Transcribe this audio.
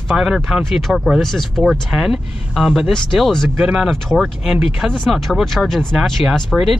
500 pound-feet of torque, where this is 410, but this still is a good amount of torque. And because it's not turbocharged and it's naturally aspirated,